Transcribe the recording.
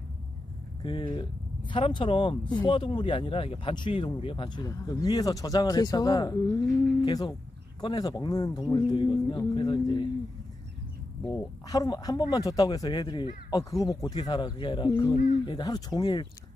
그 사람처럼 소화동물이 아니라 이게 반추위 동물이에요. 반추위 동물. 그러니까 위에서 저장을 계속? 했다가 계속 꺼내서 먹는 동물들이거든요. 그래서 이제 뭐 하루 한 번만 줬다고 해서 얘들이 아 그거 먹고 어떻게 살아 그게 아니라 그건 얘들 하루 종일.